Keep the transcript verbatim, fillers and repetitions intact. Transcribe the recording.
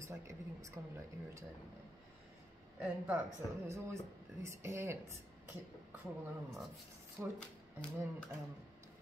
Like everything was kind of like irritating me. And bugs. There was always these ants kept crawling on my foot, and then um,